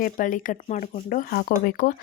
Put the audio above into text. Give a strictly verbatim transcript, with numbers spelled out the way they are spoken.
ಶೇಪಲ್ಲಿ ಕಟ್ ಮಾಡಿಕೊಂಡು ಹಾಕೋಬೇಕು.